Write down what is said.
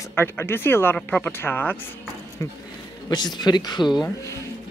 I do see a lot of purple tags, which is pretty cool.